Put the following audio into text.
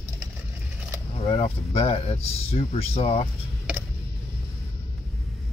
All right off the bat, that's super soft.